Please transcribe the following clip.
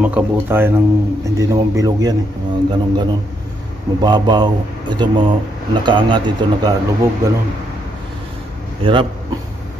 Makabuo tayo ng hindi naman bilog yan eh. Mga ganon-ganon. Mababaw. Ito nakaangat, ito nakalubog, ganon. Hirap.